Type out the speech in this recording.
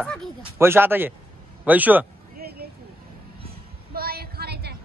वैशू, आता ये वैशू.